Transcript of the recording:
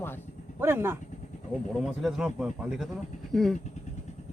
ওরে না। ও বড় মাছ হলে তোমার পাল্টি খেত না। হুম।